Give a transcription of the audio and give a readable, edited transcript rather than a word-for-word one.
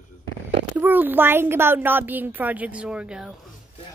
You were lying about not being Project Zorgo.